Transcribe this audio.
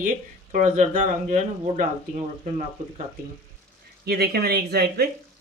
ये थोड़ा जर्दा रंग जो है ना वो डालती हूँ और फिर मैं आपको दिखाती हूँ। ये देखें मैंने एक साइड पे।